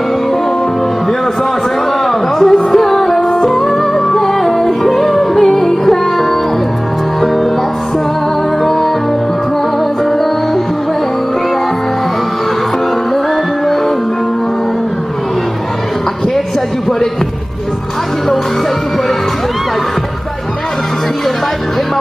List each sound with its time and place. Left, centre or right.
2.4 s music: centre